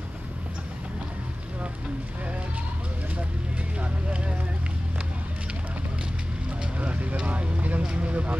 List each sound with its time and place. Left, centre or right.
3.8 s vehicle: right
6.8 s vehicle: right